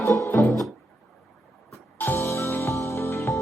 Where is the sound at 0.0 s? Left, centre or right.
Left.